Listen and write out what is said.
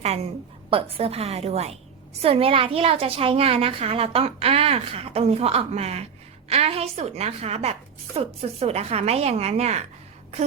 การเปิดเสื้อผ้าด้วย ส่วนเวลาที่เราจะใช้งานนะคะ เราต้องอ้าขาตรงนี้เขาออกมา อ้าให้สุดนะคะ แบบสุดสุดๆอะค่ะไม่อย่างนั้นเนี่ย คื